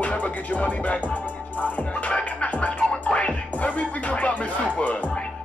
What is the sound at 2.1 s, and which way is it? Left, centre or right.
Music, left.